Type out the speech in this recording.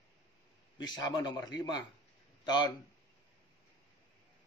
Bisama nomor 5 tahun.